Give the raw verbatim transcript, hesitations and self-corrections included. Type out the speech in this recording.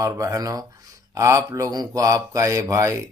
और बहनों, आप लोगों को आपका ये भाई।